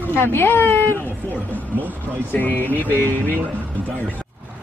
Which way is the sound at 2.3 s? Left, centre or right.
Left.